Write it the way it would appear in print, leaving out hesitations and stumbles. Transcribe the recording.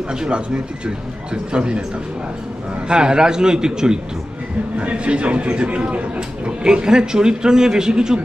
একজন রাজনৈতিক চরিত্রাভিনেতা। হ্যাঁ, রাজনৈতিক চরিত্র। হ্যাঁ, সেই যদি একটু। এখানে চরিত্র নিয়ে বেশি কিছু।